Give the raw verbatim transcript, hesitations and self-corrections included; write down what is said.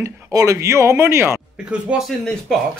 all of your money on. Because what's in this box